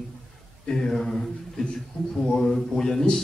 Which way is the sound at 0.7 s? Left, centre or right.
Centre.